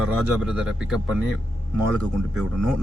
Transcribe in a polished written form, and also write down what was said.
ராஜா பிரதரை pickup பண்ணி மாலுக்கு கொண்டு போய் விடணும்.